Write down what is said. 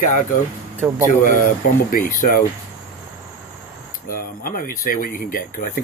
Chicago to a Bumblebee. So I'm not even gonna say what you can get because I think.